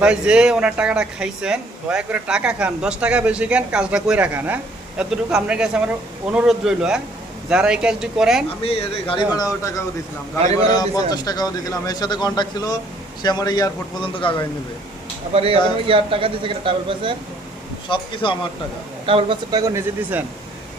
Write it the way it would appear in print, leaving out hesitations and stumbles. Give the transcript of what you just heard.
ভাই, যে ওনার টাকাটা খাইছেন, দয়া করে টাকা খান, 10 টাকা বেশি খান, কাজটা করে রাখান। হ্যাঁ, এতটুকু আপনার কাছে আমার অনুরোধ রইল। হ্যাঁ, যারা এই কাজটি করেন। আমি এর গাড়ি ভাড়াও টাকাও দিয়েছিলাম, গাড়ি ভাড়া 50 টাকাও দিয়েছিলাম। এর সাথে কন্ট্যাক্ট ছিল, সে আমার এয়ারপোর্ট পর্যন্ত কাগাই নেবে। আবার এই আপনার ইয়ার টাকা দিছে কিনা ট্রাভেল পাসের? সব কিছু আমার টাকা। ট্রাভেল পাসের টাকা নিজে দিছেন?